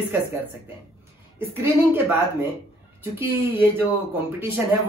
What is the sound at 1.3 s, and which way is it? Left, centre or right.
Speech, centre.